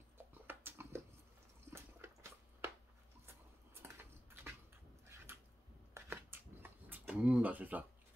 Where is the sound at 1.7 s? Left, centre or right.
Centre.